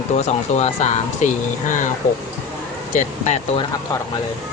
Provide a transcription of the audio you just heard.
ตัว 2 ตัว 3 4 5 6 7 8 ตัวนะครับ ถอดออกมาเลย